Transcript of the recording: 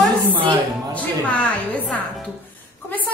De maio, exato. Começar.